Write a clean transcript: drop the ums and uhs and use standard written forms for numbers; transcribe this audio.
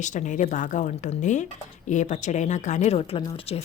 అనేది బాగా ఉంటుంది. ఏ పచ్చడైనా కానీ రోట్లో నూరు.